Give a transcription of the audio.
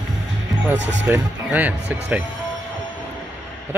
Where's the spin? There, 60. I